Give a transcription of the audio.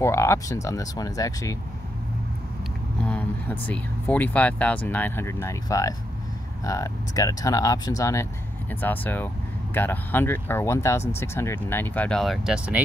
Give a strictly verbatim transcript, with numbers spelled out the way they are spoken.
Options on this one is actually, um, let's see, forty-five thousand nine hundred ninety-five dollars. Uh, it's got a ton of options on it. It's also got a hundred or one thousand six hundred ninety-five dollar destination.